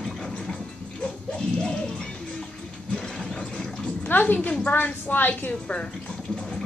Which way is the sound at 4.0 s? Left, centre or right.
Left.